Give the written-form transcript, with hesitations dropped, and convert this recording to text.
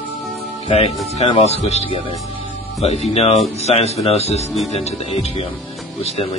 Okay, it's kind of all squished together. But if you know, the sinus venosus leads into the atrium, which then